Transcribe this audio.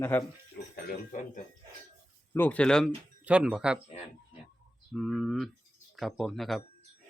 นะครับ ลูกเฉลิมชนตัว ลูกเฉลิมชนบ่ครับ เนี่ย อืมครับผมนะครับ